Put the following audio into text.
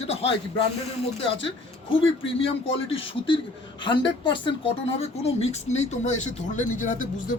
যেটা হয় কি ব্র্যান্ডেডের মধ্যে আছে, খুবই প্রিমিয়াম কোয়ালিটির সুতির 100% কটন হবে, কোনো মিক্স নেই। তোমরা এসে ধরলে নিজের হাতে বুঝতে।